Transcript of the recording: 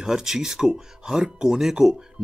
हर चीज को, हर कोने को।